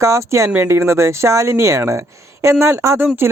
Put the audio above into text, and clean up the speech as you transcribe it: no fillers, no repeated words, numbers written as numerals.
Cast ചെയ്യാൻ വേണ്ടിയിരുന്നത് ശാലിനിയാണ്. എന്നാൽ അതും ചില